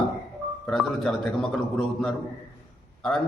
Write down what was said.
ప్రజలు చాలా తెగమకలకు గురవుతున్నారు. అలాంటి.